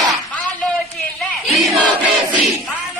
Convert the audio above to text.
ဘာလိုချင်လဲ။ ဒီမိုကရေစီ။ ဘာလ